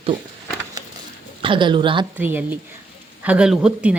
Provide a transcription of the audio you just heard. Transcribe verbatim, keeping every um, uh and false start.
ಹಗಲು ರಾತ್ರಿಯಲ್ಲಿ, ಹಗಲು ಹೊತ್ತಿನಲ್ಲಿ.